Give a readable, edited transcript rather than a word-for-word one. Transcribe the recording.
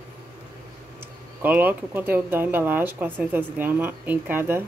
Coloque o conteúdo da embalagem, 400 gramas, em cada